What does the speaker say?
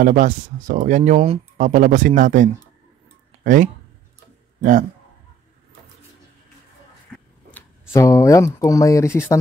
Lalabas. So, yan yung papalabasin natin. Okay? Yan. So, ayan, kung may resistance.